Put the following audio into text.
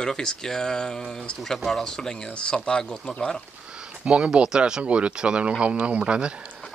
Å fiske stort sett hver dag så lenge sant det er godt nok vær, da. Hvor mange båter er det som går ut fra Nevlunghavn med hummerteiner?